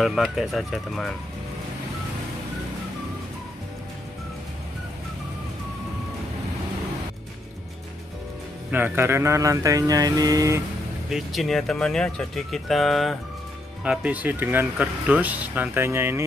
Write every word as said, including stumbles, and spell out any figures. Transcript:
Pakai saja teman. Nah, karena lantainya ini licin ya teman ya, jadi kita lapisi dengan kardus lantainya ini.